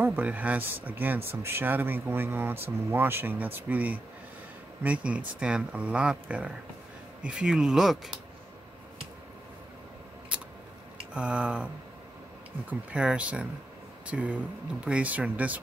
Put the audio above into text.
But it has, again, some shadowing going on, some washing that's really making it stand a lot better. If you look in comparison to the Bracer and this